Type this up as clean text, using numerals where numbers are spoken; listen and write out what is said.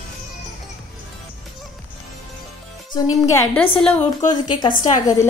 So ನಿಮಗೆ address ಎಲ್ಲ ಹುಡ್ಕೋದಕ್ಕೆ ಕಷ್ಟ ಆಗೋದಿಲ್ಲ.